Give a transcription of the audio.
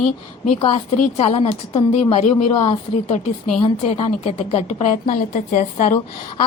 మీకు ఆ స్త్రీ చాలా నచ్చుతుంది మరియు మీరు ఆ స్త్రీతోటి స్నేహం చేయడానికి అయితే గట్టి ప్రయత్నాలు అయితే చేస్తారు.